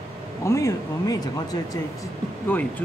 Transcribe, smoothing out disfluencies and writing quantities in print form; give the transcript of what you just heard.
我们有讲过这各位。